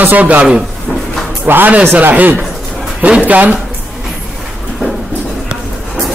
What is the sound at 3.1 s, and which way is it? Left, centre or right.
Speech, right.